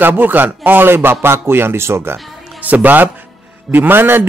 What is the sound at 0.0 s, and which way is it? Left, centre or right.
A man's voice, right.